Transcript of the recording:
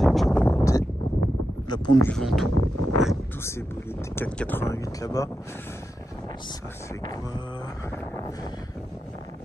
Puis on va monter la pente du Ventoux avec tous ces beaux les T488 là-bas. Ça fait quoi?